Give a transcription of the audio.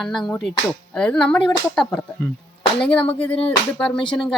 മണ്ണങ്ങോട്ട് ഇട്ടു, അതായത് നമ്മുടെ ഇവിടെ തൊട്ടപ്പുറത്ത്, അല്ലെങ്കിൽ നമുക്കിതിന് ഇത് പെർമിഷനും.